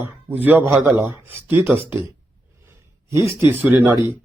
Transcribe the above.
उजव्या भागाला स्थित असते. ही स्थित सूर्यनाडी.